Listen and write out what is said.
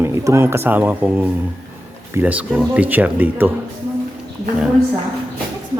Itong kasama kong bilas ko, teacher dito. Yan.